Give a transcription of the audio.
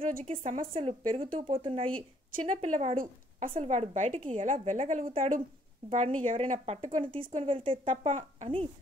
రోజుకి సమస్యలు పెరుగుతూ పోతున్నాయి. చిన్నపిల్లవాడు అసలు వాడు బయటికి ఎలా వెళ్ళగలుగుతాడు? వాడిని ఎవరైనా పట్టుకొని తీసుకొని వెళ్తే తప్ప అని.